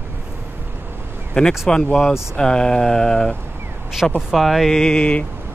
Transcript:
The next one was Shopify.